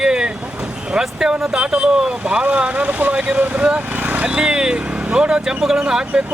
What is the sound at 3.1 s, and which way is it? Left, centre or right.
Speech, right.